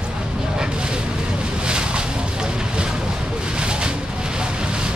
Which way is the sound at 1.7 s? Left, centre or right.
Right.